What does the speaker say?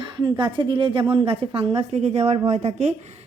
গাছে দিলে যেমন গাছে ফাঙ্গাস লেগে যাওয়ার ভয় থাকে,